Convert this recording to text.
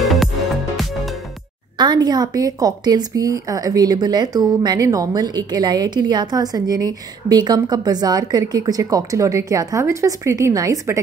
And यहाँ पे cocktails भी अवेलेबल है। तो मैंने नॉर्मल एक LIIT लिया था, संजय ने बेगम का बाज़ार करके कुछ एक कॉकटेल ऑर्डर किया था, which was pretty nice. But.